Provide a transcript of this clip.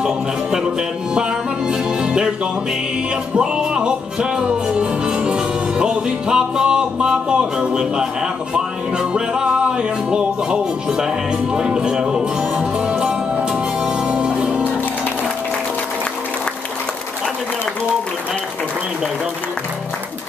On that feather bed and fireman, there's gonna be a brawl, I hope to tell. 'Cause he topped off my boiler with a half a pint of red eye and blow the whole shebang clean to hell. I think that'll go over at National Train Day, don't you?